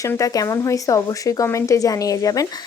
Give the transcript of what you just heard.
কেমন হয়েছে অবশ্যই কমেন্টে জানিয়ে যাবেন।